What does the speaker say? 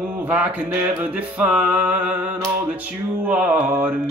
I can never define all that you are to